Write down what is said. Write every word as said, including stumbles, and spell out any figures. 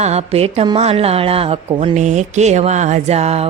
પેટમાં લાળા કોને કેવા જાવ.